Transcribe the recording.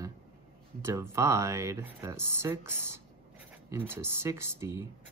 Divide that 6 into 60.